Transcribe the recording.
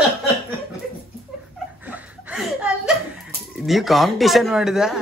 ನೀವು ಕಾಂಪಿಟಿಷನ್ ಮಾಡಿದ?